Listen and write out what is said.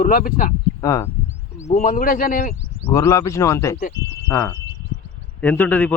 గొర్రెలు ఆపించిన. భూమందు కూడా వేసాను ఏమి. గొర్రెలు ఆపించినావు అంతే. అంతే. ఎంత ఉంటుంది?